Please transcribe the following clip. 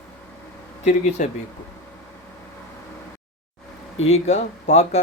ತಿರುಗಿಸಬೇಕು. ಈಗ ಪಾಕ.